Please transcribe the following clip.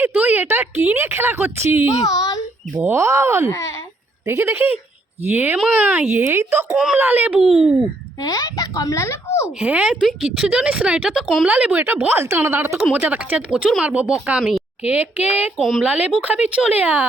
তুই এটা কি নিয়ে খেলা করছিস? বল। বল? হ্যাঁ। দেখি দেখি। এ মা, এই তো কমলা লেবু। হ্যাঁ, এটা কমলা লেবু। হ্যাঁ, তুই কিচ্ছু জানিস না, এটা তো কমলা লেবু, এটা বল। দাঁড়া দাঁড়া, তোকে মজা দেখাচ্ছি, আজ প্রচুর মারবো বকা আমি। কে কে কমলা লেবু খাবি চলে আ।